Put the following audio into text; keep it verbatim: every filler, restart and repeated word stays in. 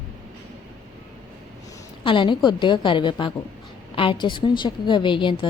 అలానే కొద్దిగా కరివేపాకు యాడ్ చేసుకుని చక్కగా వేగేంత.